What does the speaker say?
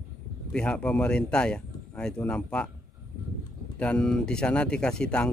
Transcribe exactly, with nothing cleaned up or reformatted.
pihak pemerintah ya. Nah, itu nampak. Dan di sana dikasih tangga.